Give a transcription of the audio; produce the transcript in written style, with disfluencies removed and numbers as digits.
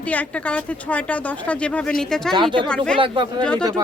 একটা কালার থেকে 6টা 10টা যেভাবে নিতে চান নিতে পারবেন। লাগবে আপনারা নিতে।